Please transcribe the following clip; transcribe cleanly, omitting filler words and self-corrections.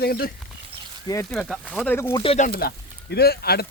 എന്നിട്ട് കയറ്റി വെക്കാം. മാത്രം ഇത് കൂട്ടി വെച്ചാണ്ടല്ല, ഇത്.